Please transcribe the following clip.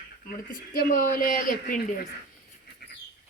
നമ്മുടെ ഇഷ്ടം പോലെ ഗപ്പിയുണ്ട്.